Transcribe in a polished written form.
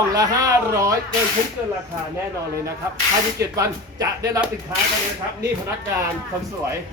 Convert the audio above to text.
ล่องละ 500 เกินคุ้มเกินราคาแน่นอนเลยนะครับภายใน7วันจะได้รับสินค้ากันเลยนะครับ นี่พนักงานคนสวย